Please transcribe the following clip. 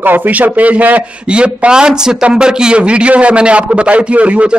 का official page है। ये 5 सितंबर की ये वीडियो है, मैंने आपको बताई थी और यूएचएस।